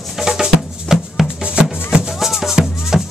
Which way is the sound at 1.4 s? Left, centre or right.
Right.